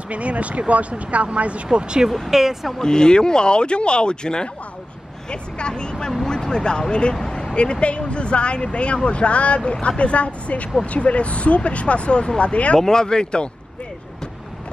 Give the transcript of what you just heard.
Meninas que gostam de carro mais esportivo, esse é o modelo. E um Audi é um Audi, né? É um Audi. Esse carrinho é muito legal. Ele tem um design bem arrojado, apesar de ser esportivo, ele é super espaçoso lá dentro. Vamos lá ver então. Veja.